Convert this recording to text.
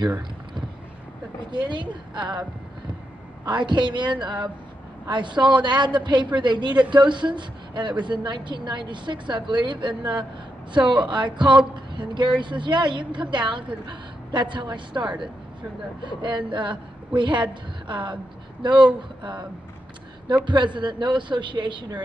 Here. The beginning, I came in, I saw an ad in the paper, they needed docents, and it was in 1996, I believe, and so I called, and Gary says, yeah, you can come down, because that's how I started. And we had no president, no association or